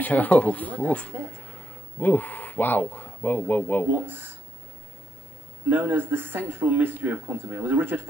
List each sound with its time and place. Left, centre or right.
0.0 s speech: left
4.1 s speech: right
5.7 s speech: right